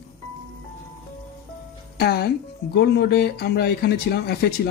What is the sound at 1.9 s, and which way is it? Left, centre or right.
Speech, left.